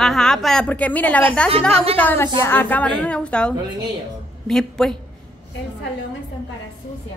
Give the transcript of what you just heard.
Ajá, porque miren, la verdad sí nos ha gustado demasiado. A cámara no nos ha gustado. Solo en ellas. Ve pues. El salón está en cara sucia.